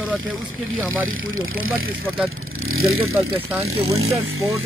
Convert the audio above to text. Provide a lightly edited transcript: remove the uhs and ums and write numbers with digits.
ज़रूरत है। उसके लिए हमारी पूरी हुकूमत इस वक्त गिलगित बल्तिस्तान के विंटर स्पोर्ट।